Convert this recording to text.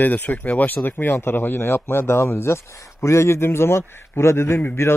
De sökmeye başladık mı yan tarafa yine yapmaya devam edeceğiz. Buraya girdiğim zaman bura dediğim gibi biraz